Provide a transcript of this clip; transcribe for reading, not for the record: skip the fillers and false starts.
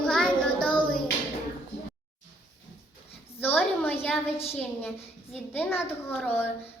Гай до долини. Зорі моя вечірня, зійди над горою.